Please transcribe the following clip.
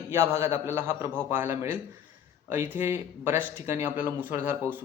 या भागात आपल्याला हा प्रभाव पाहायला मिळेल. इथे बऱ्याच ठिकाणी आपल्याला मुसळधार पाऊस.